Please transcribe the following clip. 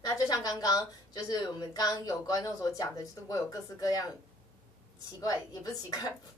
那就像刚刚，就是我们刚刚有观众所讲的，就是会有各式各样奇怪，也不是奇怪。